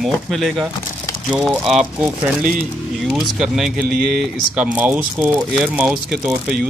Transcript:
Remote मिलेगा जो आपको फ्रेंडली यूज़ करने के लिए इसका माउस को एयर माउस के तौर पे यूज़।